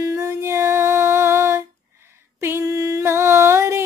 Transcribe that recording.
ഞാൻ പിന്മാറി.